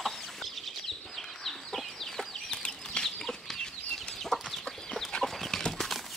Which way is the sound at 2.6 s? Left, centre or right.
Centre.